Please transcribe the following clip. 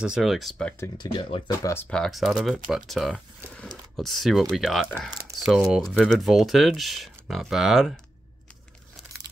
Necessarily expecting to get like the best packs out of it, but let's see what we got. So Vivid Voltage, not bad.